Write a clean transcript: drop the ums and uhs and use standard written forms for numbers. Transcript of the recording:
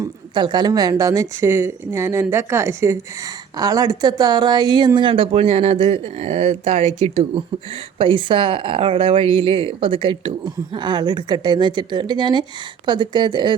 തൽക്കാലം വേണ്ടാന്ന് വെച്ച് ഞാൻ എന്റെ കാശ് ആളടുത്തെത്താറായി എന്ന് കണ്ടപ്പോൾ ഞാനത് താഴേക്കിട്ടു. പൈസ അവിടെ വഴിയിൽ പതുക്കെ ഇട്ടു, ആളെടുക്കട്ടെ എന്ന് വെച്ചിട്ട്. എന്നിട്ട് ഞാൻ പതുക്കെ.